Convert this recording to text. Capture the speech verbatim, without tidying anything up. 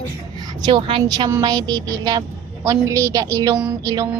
So handsome, my baby love. Only the ilong ilong.